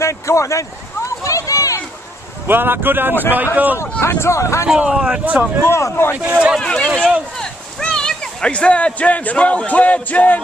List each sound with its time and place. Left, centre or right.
0.0 s a sound: left
2.4 s speech: right
4.0 s speech: left
4.6 s speech: centre
5.2 s speech: right
5.7 s speech: left
6.1 s speech: right
6.6 s a sound: centre